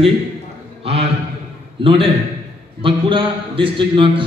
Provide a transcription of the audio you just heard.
ᱟᱨ ᱱᱚᱰᱮ ᱵᱟᱸᱠᱩᱲᱟ ᱰᱤᱥᱴᱨᱤᱠᱴ ᱱᱚᱣᱟ।